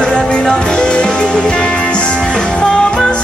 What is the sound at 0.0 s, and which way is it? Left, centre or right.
Music, centre.